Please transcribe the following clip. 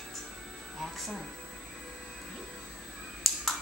Excellent. Ready?